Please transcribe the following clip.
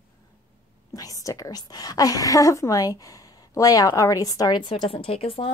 My stickers. I have my layout already started so it doesn't take as long.